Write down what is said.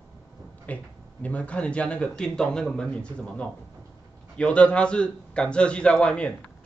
哎，你们看人家那个叮咚那个门铃是怎么弄？有的它是感测器在外面。